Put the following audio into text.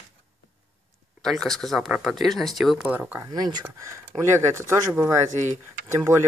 Только сказал про подвижность, и выпала рука. Ну ничего. У Лего это тоже бывает, и тем более.